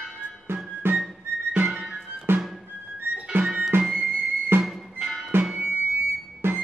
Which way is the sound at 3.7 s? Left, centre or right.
Right.